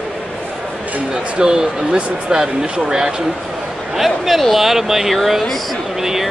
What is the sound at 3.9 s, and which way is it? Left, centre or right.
Speech, centre.